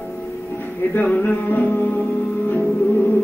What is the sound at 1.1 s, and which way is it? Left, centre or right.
Music, left.